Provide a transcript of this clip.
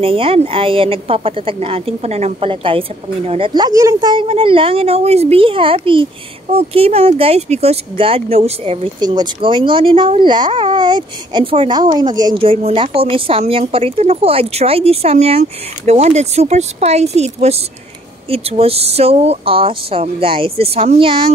Na yan ay nagpapatatag na ating pananampalataya sa Panginoon. At lagi lang tayong manalangin, always be happy. Okay, mga guys, because God knows everything what's going on in our life. And for now, ay mag-enjoy muna ako. May samyang pa rito. Naku, I tried this samyang, the one that's super spicy. It was so awesome, guys. The samyang.